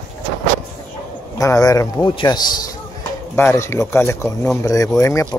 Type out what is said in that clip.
Van a ver muchas bares y locales con nombre de Bohemia.